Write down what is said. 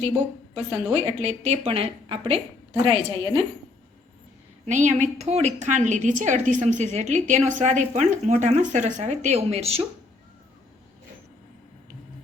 બહુ પસંદ હોય એટલે તે પણ આપણે ધરાઈ જાય. અને અહીંયા મેં થોડીક ખાંડ લીધી છે, અડધી ચમચી જેટલી, તેનો સ્વાદ પણ મોઢામાં સરસ આવે તે ઉમેરશું.